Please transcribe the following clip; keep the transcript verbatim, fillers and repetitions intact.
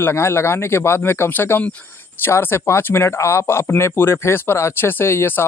लगाएं। लगाने के बाद में कम से कम चार से पाँच मिनट आप अपने पूरे फेस पर अच्छे से ये।